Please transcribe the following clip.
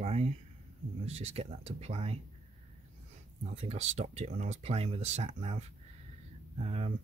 Play. Let's just get that to play. I think I stopped it when I was playing with the SatNav.